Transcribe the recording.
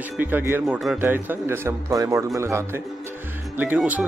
HP का gear motor attach था, जैसे हम पुराने मॉडल में लगाते हैं। लेकिन उस वक्त।